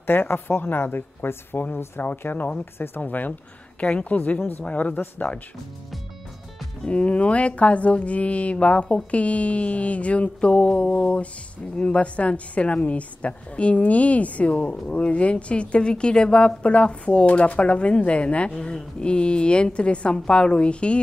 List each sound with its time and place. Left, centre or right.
0.0 s speech: left
2.6 s speech: left
3.0 s a woman's voice: left
6.9 s a woman's voice: left